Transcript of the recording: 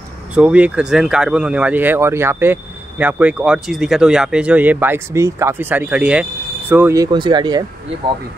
सो वो भी एक जेन कार्बन होने वाली है। और यहाँ पे मैं आपको एक और चीज़ दिखाता हूँ, यहाँ पे जो ये बाइक्स भी काफ़ी सारी खड़ी है। सो ये कौन सी गाड़ी है? ये बॉबी।